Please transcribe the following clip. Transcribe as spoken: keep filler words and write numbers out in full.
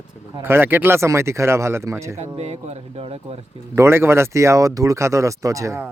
ખરા કેટલા સમયથી ખરાબ હાલતમાં છે? એકાદ બે એક વર્ષ, દોઢેક વર્ષ જેવું. દોઢેક વર્ષથી આવો ધૂળ ખાતો રસ્તો છે.